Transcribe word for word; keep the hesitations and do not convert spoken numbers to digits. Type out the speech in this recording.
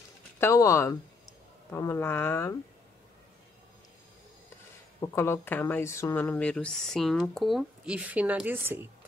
Então, ó, vamos lá. Vou colocar mais uma número cinco e finalizei.